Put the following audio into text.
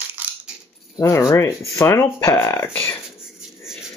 Alright, final pack.